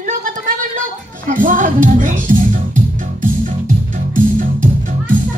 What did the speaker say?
Look, atubangan, look. Magwag na do.